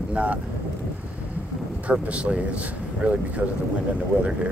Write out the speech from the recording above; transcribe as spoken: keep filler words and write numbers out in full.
Not purposely, it's really because of the wind and the weather here.